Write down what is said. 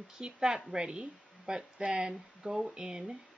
Keep that ready, but then go in